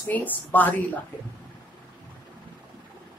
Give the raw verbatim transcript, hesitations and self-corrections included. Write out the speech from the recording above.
Means बाहरी इलाके में।